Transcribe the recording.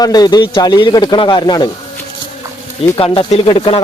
ഇത് ഈ ചളിയിൽ കെടുക്കണ കാരണമാണ്, ഈ കണ്ടത്തിൽ കെടുക്കണ.